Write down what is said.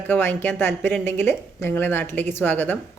ഒക്കെ വാങ്ങിക്കാൻ താല്പര്യമുണ്ടെങ്കിൽ ഞങ്ങളെ നാട്ടിലേക്ക് സ്വാഗതം.